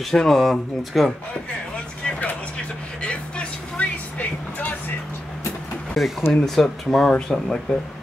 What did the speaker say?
Channel on. Let's go. Okay, let's keep going. Let's keep going. If this freeze thing doesn't. Gonna clean this up tomorrow or something like that.